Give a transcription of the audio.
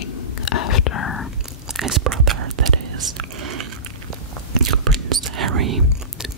After his brother, that is Prince Harry.